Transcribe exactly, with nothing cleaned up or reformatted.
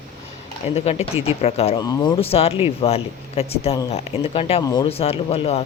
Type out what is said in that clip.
ఎందుకంటే తిథి ప్రకారం మూడు సార్లు ఇవ్వాలి ఖచ్చితంగా. ఎందుకంటే ఆ మూడు సార్లు వాళ్ళు.